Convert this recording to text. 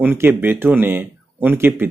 उनके बेटों ने उनके पिता।